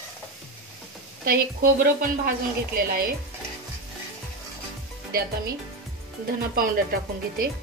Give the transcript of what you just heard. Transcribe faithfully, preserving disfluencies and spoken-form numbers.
तर हे खोबरं पण भाजून घेतलेलं आहे. ते आता मी धना पावडर टाकून घेते.